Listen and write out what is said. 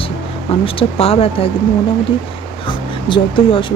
মানুষটা পা ব্যথা, কিন্তু মোটামুটি যতই অসুবিধা।